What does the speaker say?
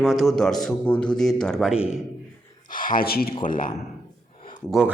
মতো দর্শক বন্ধুদের দরবারে হাজির করলাম।